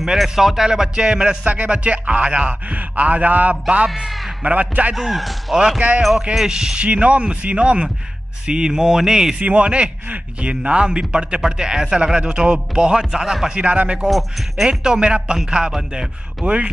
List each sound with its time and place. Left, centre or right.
0.0 s speech: centre; by 3.5 s right
3.6 s speech: right
4.9 s speech: centre
5.8 s speech: right
6.3 s speech: centre
6.9 s speech: right
9.4 s speech: right; by 13.5 s centre
13.6 s speech: right
14.0 s speech: centre; by 16.6 s right